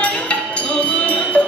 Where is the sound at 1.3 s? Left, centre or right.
Left.